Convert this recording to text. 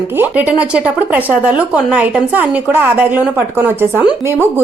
Return వచ్చేటప్పుడు ప్రసాదాలు, కొన్న ఐటమ్స్ అన్ని కూడా ఆ బ్యాగ్ లోనే పట్టుకొని వచ్చేసాం. మేము.